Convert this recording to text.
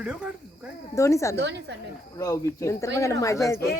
दोन्ही चालू. नंतर बघायला मजा येते.